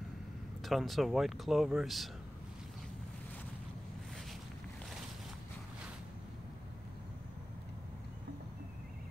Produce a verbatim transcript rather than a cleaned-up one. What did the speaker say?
Tons of white clovers.